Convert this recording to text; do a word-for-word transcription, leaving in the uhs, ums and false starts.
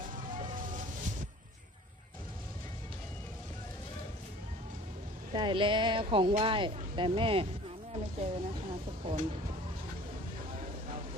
ได้แล้วของไหว้แต่แม่หาแม่ไม่เจอนะคะทุกคน